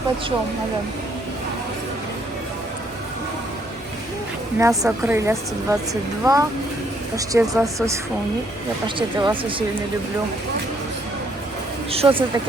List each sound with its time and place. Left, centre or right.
4.5 s a woman's voice: centre
9.0 s a woman's voice: centre
11.9 s a woman's voice: centre